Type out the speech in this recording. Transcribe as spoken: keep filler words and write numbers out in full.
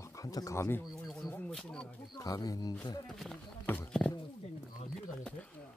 한참 감이, 감이 있는데, 아이고. 아, 위로 다녔어요?